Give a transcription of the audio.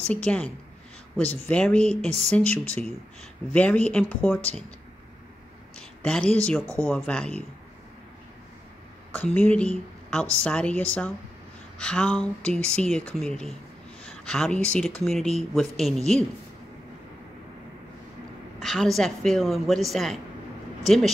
Again, was very essential to you, very important. That is your core value. Community outside of yourself. How do you see your community? How do you see the community within you? How does that feel and what does that demonstrate?